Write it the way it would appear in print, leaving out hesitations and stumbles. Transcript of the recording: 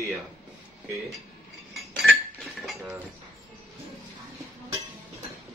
Ya. Oke. Nah.